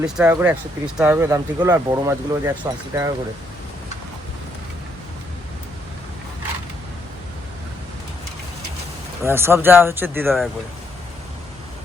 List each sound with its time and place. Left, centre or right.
0.0 s speech: centre
9.2 s speech: centre